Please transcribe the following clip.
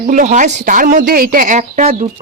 গুলো হয় তার মধ্যে এটা একটা, দুটো।